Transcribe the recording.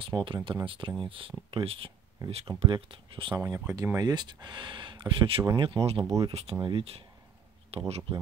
Просмотра интернет-страниц. Ну, то есть весь комплект, все самое необходимое есть. А все, чего нет, можно будет установить того же Play.